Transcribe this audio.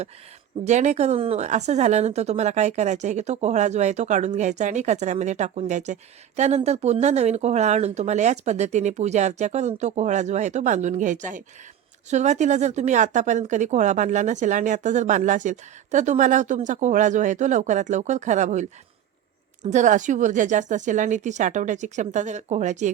जेणेकरून असं झाल्यानंतर तुम्हाला काय करायचं आहे की तो कोहळा जो आहे तो काढून घ्यायचा आणि कचऱ्यामध्ये टाकून द्यायचा आहे. त्यानंतर पुन्हा नवीन कोहळा आणून तुम्हाला याच पद्धतीने पूजा अर्चा करून तो कोहळा जो आहे तो बांधून घ्यायचा आहे. सुरुवातीला जर तुम्ही आतापर्यंत कधी कोहळा बांधला नसेल आणि आता जर बांधला असेल तर तुम्हाला तुमचा कोहळा जो आहे तो लवकरात लवकर खराब होईल. जर अशी ऊर्जा जास्त असेल आणि ती साठवण्याची क्षमता जर कोहळ्याची.